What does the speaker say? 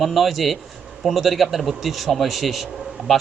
নয় যে 15 তারিখে আপনার ভর্তির সময় শেষ বা।